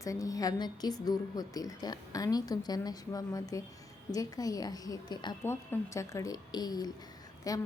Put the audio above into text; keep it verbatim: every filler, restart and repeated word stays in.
ह्या नक्कीच दूर होतील आणि तुमच्या नशिबामध्ये जे काही आहे ते आपोआप तुमच्याकडे येईल. त्या.